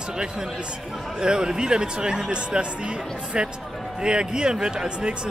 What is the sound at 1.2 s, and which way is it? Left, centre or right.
Speech, right.